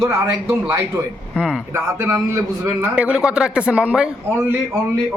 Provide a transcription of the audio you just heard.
আর একদম light weight. এটা হাতে না নিলে বুঝবেন না। এগুলি কত রাখতেছেন মামুন ভাই? Only only.